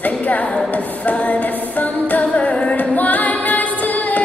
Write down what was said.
Think I'll be fine if I'm covered in white nights.